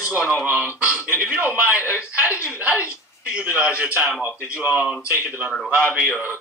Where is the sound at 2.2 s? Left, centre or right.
Right.